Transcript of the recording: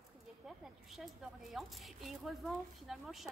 Propriétaire, la duchesse d'Orléans, et il revend finalement le château.